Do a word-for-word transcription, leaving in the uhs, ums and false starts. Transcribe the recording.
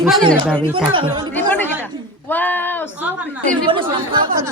সেইভাবেই থাকে। Wow, so.